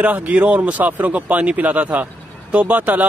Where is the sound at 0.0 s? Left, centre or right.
Right.